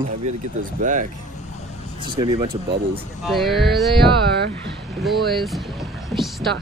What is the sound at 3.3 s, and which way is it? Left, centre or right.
Speech, centre.